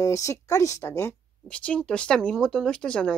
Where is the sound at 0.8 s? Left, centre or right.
Left.